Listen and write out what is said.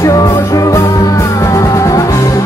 Жива.